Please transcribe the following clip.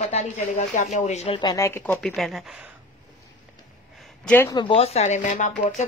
पता नहीं चलेगा कि आपने ओरिजिनल पहना है कि कॉपी पहना है। जेंट्स में बहुत सारे मैम, आप व्हाट्सएप।